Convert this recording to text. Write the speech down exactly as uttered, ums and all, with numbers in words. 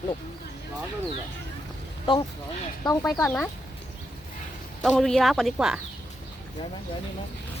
ลูก ร้อนไม่รู้อ่ะ ตรง ร้อนอ่ะ ตรงไปก่อนไหมตรงไปดูยีราฟก่อนดีกว่า ย้ายไหมย้ายนี่ไหม